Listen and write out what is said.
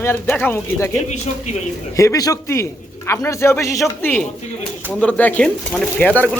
আমি আর দেখামু কি, দেখেন। হেভি শক্তি ভাই এগুলো। হেভি শক্তি, আপনার চেয়েও বেশি শক্তি। বন্ধুরা দেখেন, মানে ফেদারগুলো।